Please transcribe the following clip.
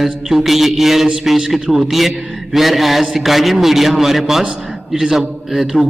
क्योंकि ये air and space के थ्रू होती है, where as guided media हमारे पास it is through.